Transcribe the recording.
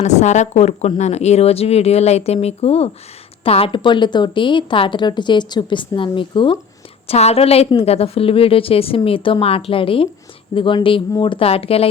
మనసారా కోరుకుంటున్నాను. ఈరోజు వీడియోలో అయితే మీకు తాటిపళ్ళుతోటి తాటి రొట్టె చేసి చూపిస్తున్నాను మీకు. చాలా రోజులు అవుతుంది కదా ఫుల్ వీడియో చేసి మీతో మాట్లాడి. ఇదిగోండి 3 తాటికాయలు.